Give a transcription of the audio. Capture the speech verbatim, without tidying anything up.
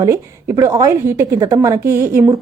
ఇప్పుడు oil heat ఎక్కిన తర్వాత మనకి ఈ మురుకు.